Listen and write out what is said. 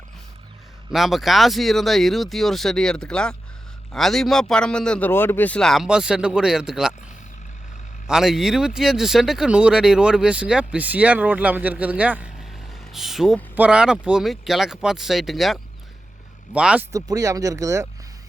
நாம் காசு இருந்தால் 21 சென்ட் எடுத்துக்கலாம். அதிகமாக பணம் இருந்து இந்த ரோடு பேஸில் 50 சென்ட்டு கூட எடுத்துக்கலாம். ஆனால் 25 சென்ட்டுக்கு 100 அடி ரோடு பேஸுங்க. பிஸியான ரோட்டில் அமைஞ்சிருக்குதுங்க. சூப்பரான பூமி, கிழக்கு பார்த்து சைட்டுங்க. வாஸ்துப்படி அமைஞ்சிருக்குது.